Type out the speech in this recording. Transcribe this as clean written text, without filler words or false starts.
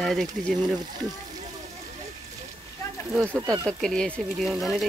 देख लीजिए मेरे बच्चों। दोस्तों तब तक के लिए ऐसे वीडियो में बने रहिए।